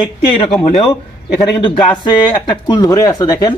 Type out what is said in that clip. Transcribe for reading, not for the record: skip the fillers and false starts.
দেখতে এরকম হলেও এখানে কিন্তু গাছে একটা কুল ধরে আছে দেখেন।